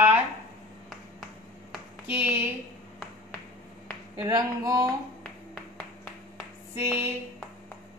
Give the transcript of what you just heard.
के रंगों से।